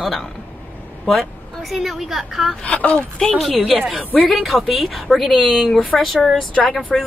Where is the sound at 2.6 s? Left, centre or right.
Left.